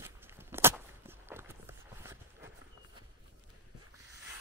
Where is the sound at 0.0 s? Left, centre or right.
Centre.